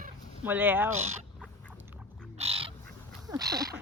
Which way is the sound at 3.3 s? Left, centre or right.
Centre.